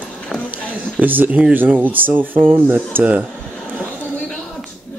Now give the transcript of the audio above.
Here's an old cell phone that